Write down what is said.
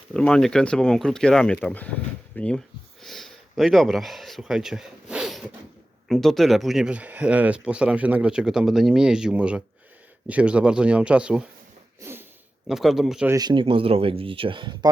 Normalnie kręcę, bo mam krótkie ramię tam w nim. No i dobra, słuchajcie. To tyle. Później postaram się nagrać, czego tam będę nim jeździł może. Dzisiaj już za bardzo nie mam czasu. No w każdym razie silnik ma zdrowy, jak widzicie.